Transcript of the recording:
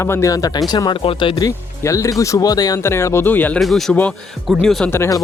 ಬಂದಿಲ್ಲ ಅಂತ ಟೆನ್ಷನ್ ಮಾಡ್ಕೊಳ್ತಾ ಇದ್ರಿ. ಎಲ್ರಿಗೂ ಶುಭೋದಯ ಅಂತಲೇ ಹೇಳ್ಬೋದು, ಎಲ್ರಿಗೂ ಶುಭ ಗುಡ್ ನ್ಯೂಸ್ ಅಂತಲೇ ಹೇಳ್ಬೋದು.